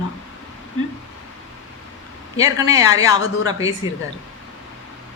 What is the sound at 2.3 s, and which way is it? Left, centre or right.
Speech, centre.